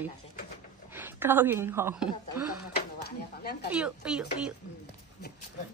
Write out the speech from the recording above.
高云红。哎呦哎呦哎呦！